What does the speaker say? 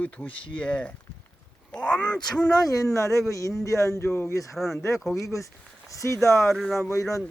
도시에 엄청난 옛날에 그 인디안족이 살았는데 거기 그 시다르나 뭐 이런.